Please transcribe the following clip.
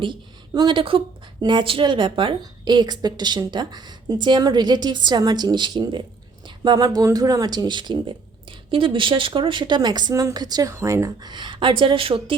এবং এটা খুব ন্যাচারাল ব্যাপার এই এক্সপেকটেশনটা, যে আমার রিলেটিভসরা আমার জিনিস কিনবে বা আমার বন্ধুরা আমার জিনিস কিনবে। কিন্তু বিশ্বাস করো, সেটা ম্যাক্সিমাম ক্ষেত্রে হয় না। আর যারা সত্যি